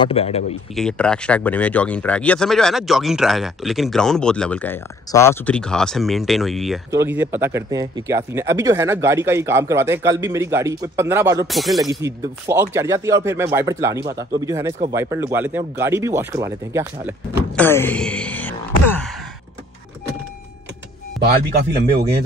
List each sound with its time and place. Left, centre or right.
0.0 s speech: centre
0.7 s speech: centre
11.4 s speech: centre
17.6 s speech: centre